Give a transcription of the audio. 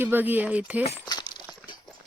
बघूया इथे.